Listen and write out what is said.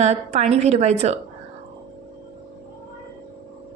पाणी फिरवायचं.